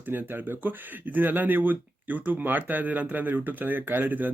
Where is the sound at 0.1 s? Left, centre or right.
Right.